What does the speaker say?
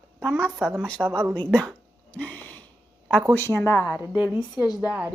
Tá amassada, mas tava linda. A coxinha da área, delícias da área.